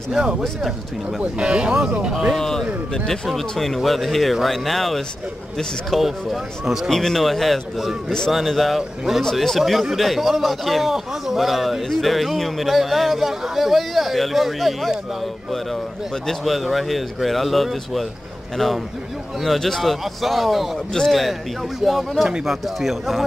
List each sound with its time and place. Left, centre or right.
0.1 s speech: centre
2.3 s a man's voice: centre
6.9 s a man's voice: centre
9.2 s a man's voice: centre
16.3 s a man's voice: centre
19.4 s a man's voice: centre